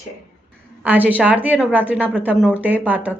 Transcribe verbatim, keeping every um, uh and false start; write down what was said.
આજે શારદીય નવરાત્રિના પ્રથમ નોરતે પાત્ર.